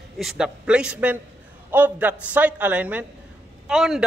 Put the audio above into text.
Is the placement of that sight alignment on the